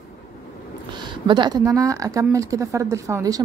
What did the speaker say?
بدأت ان أنا أكمل كده فرد ال foundation.